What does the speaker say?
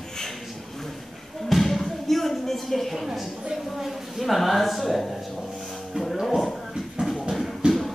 妙にねじれる。今まっすぐやったでしょ。これを。